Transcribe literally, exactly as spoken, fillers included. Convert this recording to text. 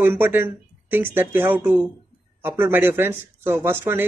Important things that we have to upload, my dear friends. So first one